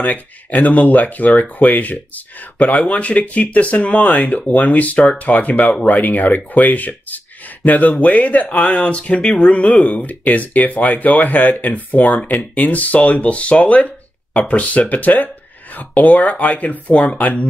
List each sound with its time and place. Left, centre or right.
0.0 s speech: left